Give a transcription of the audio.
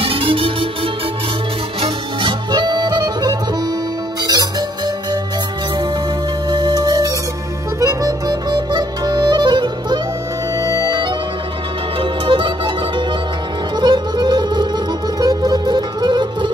(no speech)